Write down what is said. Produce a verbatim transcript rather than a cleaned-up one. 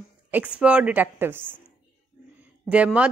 expert detectives. Their mother.